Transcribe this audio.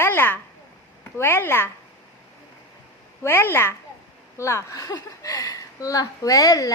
Wela. Wela. Wela. La. La. Wela.